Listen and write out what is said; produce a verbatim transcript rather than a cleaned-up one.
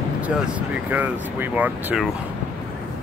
Just because we want to.